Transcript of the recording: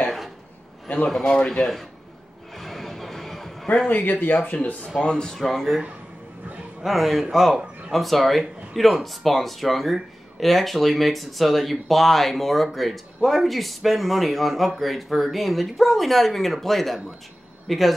And look, I'm already dead. Apparently you get the option to spawn stronger. I don't even... Oh, I'm sorry. You don't spawn stronger. It actually makes it so that you buy more upgrades. Why would you spend money on upgrades for a game that you're probably not even going to play that much? Because